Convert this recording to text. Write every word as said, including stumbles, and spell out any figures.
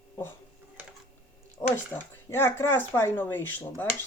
О, ось так. Якраз файно вийшло, бачите?